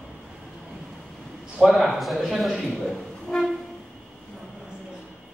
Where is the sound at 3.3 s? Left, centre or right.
Centre.